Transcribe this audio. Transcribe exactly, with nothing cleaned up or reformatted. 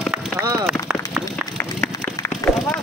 हाँ।